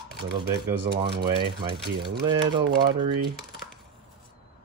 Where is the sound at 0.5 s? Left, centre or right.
Right.